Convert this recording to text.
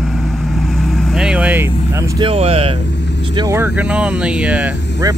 Anyway, I'm still working on the rip.